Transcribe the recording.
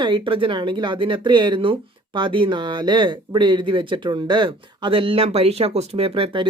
Nitrogen ആണെങ്കിൽ അതിന് എത്രയായിരുന്നു? 14. ഇവിടെ എഴുതി വെച്ചിട്ടുണ്ട്. അതെല്ലാം പരീക്ഷാ ക്വസ്റ്റ്യൻ പേപ്പറിൽ.